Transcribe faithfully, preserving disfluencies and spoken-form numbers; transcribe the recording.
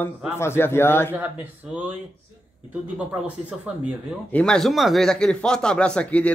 Por fazer a viagem. Deus abençoe. E tudo de bom pra você e sua família, viu? E mais uma vez, aquele forte abraço aqui de